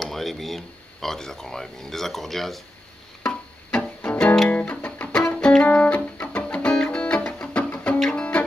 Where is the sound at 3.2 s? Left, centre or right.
Left.